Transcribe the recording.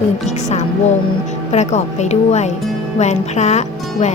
ๆอีก 3 วง ประกอบไปด้วย แหวนพระ แหว